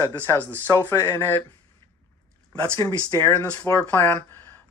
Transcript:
This has the sofa in it. That's going to be stair in this floor plan.